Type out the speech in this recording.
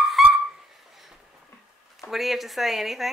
What do you have to say? Anything?